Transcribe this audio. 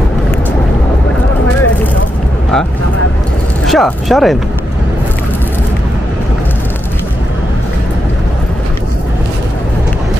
Ha? Siya rin.